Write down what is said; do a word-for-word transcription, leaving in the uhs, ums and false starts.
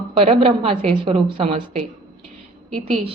परब्रह्माचे स्वरूप समजते. इति.